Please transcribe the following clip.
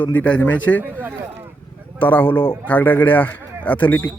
প্রতিদ্বন্দ্বিতায় নেমেছে। তারা হলো খাগড়াগড়িয়া অ্যাথলেটিক।